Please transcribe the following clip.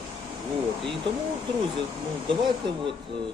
Вот. І тому, друзі, ну давайте от,